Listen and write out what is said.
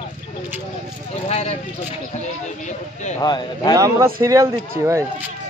আমরা সিরিয়াল দিচ্ছি ভাই।